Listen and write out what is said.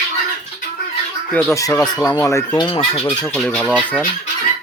প্রিয় দর্শক, আসসালামু আলাইকুম। আশা করি সকলেই ভালো আছেন।